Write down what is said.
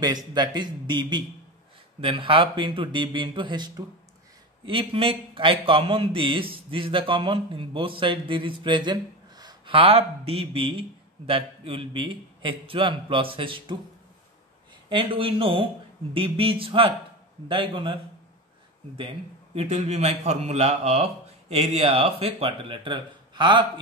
Base, that is dB, then half into dB into h2. If make I common this, this is the common in both sides there is present half dB, that will be h1 plus h2, and we know dB is what? Diagonal. Then it will be my formula of area of a quadrilateral, half.